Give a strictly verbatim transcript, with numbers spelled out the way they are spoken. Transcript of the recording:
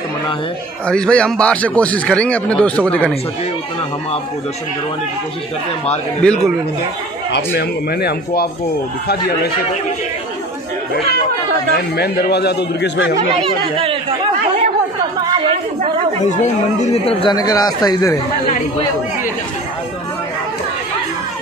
मना है। हरीश भाई हम बाहर से कोशिश करेंगे अपने दोस्तों को दिखाने की, सके उतना हम आपको दर्शन करवाने की कोशिश करते हैं बाहर के। बिल्कुल बिल्कुल। आपने हम मैंने हमको आपको दिखा दिया वैसे तो मेन मेन दरवाजा तो दुर्गेश भाई हमने दिखा दिया। हरीश भाई मंदिर की तरफ जाने का रास्ता इधर है।